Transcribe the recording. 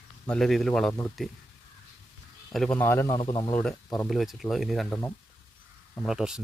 നല്ല രീതിയിൽ വളർന്നു കിട്ടി. അതിലിപ്പോൾ 4 എണ്ണമാണ് ഇപ്പോൾ നമ്മളിവിടെ പറമ്പിൽ വെച്ചിട്ടുള്ളത്. ഇനി 2 എണ്ണം നമ്മുടെ ടെറസിന്റെ.